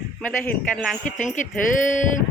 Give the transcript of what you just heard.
ไม่ได้เห็นกันนานคิดถึงคิดถึง